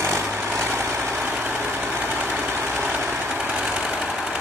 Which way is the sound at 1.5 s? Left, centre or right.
Right.